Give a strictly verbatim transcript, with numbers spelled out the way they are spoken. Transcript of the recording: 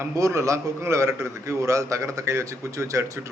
நம்ம ஊர்லலாம் கொக்குங்களை விரட்டுறதுக்கு ஒரு ஆள் தகரத்தை கை வச்சு குச்சி வச்சு அடிச்சுட்டு.